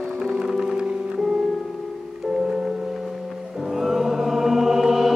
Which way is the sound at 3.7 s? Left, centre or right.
Centre.